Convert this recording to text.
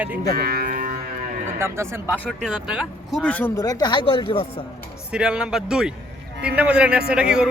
দেখেন। এটার দাম চাচ্ছেন 62,000 টাকা। খুবই সুন্দর একটা হাই কোয়ালিটির বাচ্চা। Serial number 2। 3 নম্বর যেটা নিয়ে আসছে এটা কি গরু?